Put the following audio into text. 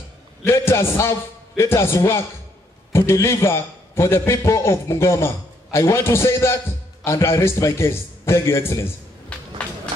Let us work to deliver for the people of Bungoma. I want to say that and I rest my case. Thank you, Excellency.